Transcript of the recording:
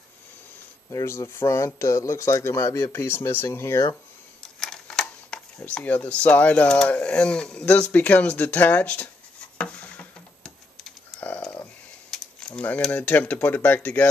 There's the front. It looks like there might be a piece missing here. Here's the other side, and this becomes detached. I'm not going to attempt to put it back together.